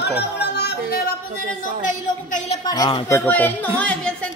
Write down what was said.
Le va a poner el nombre ahí, lo busca y le parece, pero él no, es bien.